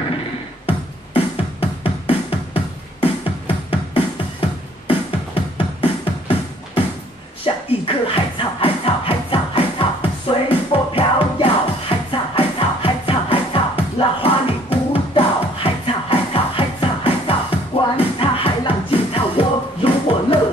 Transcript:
像一棵海草，海草，海草，海草，随波飘摇。海草，海草，海草，海草，浪花里舞蹈。海草，海草，海草，海草，管他海浪惊涛，我有我乐。